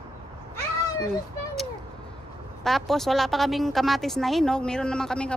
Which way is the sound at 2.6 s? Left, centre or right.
Centre.